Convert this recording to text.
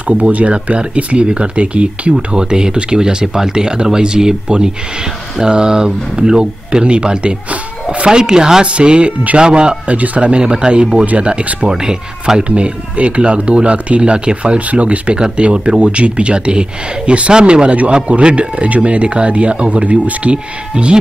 को बहुत ज़्यादा प्यार इसलिए भी करते हैं कि ये क्यूट होते हैं, तो उसकी वजह से पालते हैं, अदरवाइज़ ये पोनी लोग फिर नहीं पालते। फाइट लिहाज से जावा जिस तरह मैंने बताया ये बहुत ज़्यादा एक्सपर्ट है फाइट में। 1 लाख, 2 लाख, 3 लाख के फाइट्स लोग इस पे करते हैं और फिर वो जीत भी जाते हैं। ये सामने वाला जो आपको रेड जो मैंने दिखा दिया ओवरव्यू उसकी, ये।